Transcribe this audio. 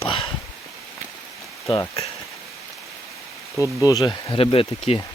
Так. Тут дуже гриби такі.